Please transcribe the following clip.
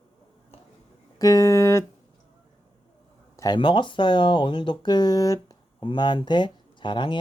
끝. 잘 먹었어요. 오늘도 끝. 엄마한테 자랑해.